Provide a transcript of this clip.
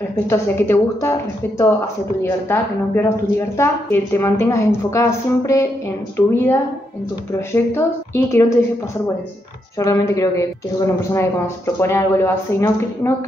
Respeto hacia qué te gusta, respeto hacia tu libertad, que no pierdas tu libertad, que te mantengas enfocada siempre en tu vida, en tus proyectos y que no te dejes pasar por eso. Yo realmente creo que sos una persona que cuando se propone algo lo hace y no.